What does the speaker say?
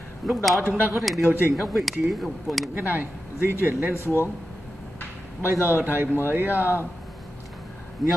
Lúc đó chúng ta có thể điều chỉnh các vị trí của những cái này, di chuyển lên xuống. Bây giờ thầy mới nhập.